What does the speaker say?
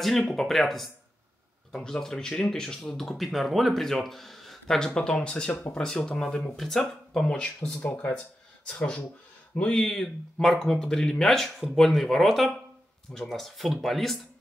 Холодильнику попрятать, потому что завтра вечеринка, еще что-то докупить, наверное, Оля придет. Также потом сосед попросил, там надо ему прицеп помочь затолкать, схожу. Ну и Марку мы подарили мяч, футбольные ворота. Он же у нас футболист.